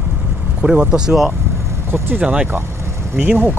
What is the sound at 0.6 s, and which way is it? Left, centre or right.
Speech, centre.